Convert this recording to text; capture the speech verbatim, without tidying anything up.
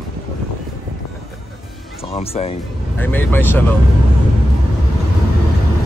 That's all I'm saying. I made my shalom.